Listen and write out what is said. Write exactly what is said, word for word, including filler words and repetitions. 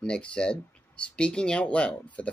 Nick said, speaking out loud for the